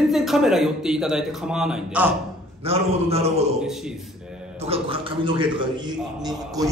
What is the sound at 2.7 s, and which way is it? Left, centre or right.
Speech, centre.